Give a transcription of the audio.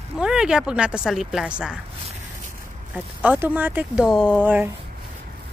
Mura gyapon nata sa Lee Plaza. At automatic door.